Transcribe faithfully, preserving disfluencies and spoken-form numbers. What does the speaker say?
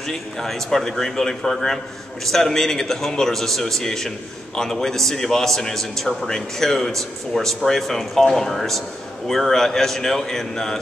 Uh, he's part of the Green Building Program. We just had a meeting at the Home Builders Association on the way the City of Austin is interpreting codes for spray foam polymers. We're, uh, as you know, in uh,